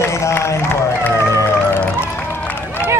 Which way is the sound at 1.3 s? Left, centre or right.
Left.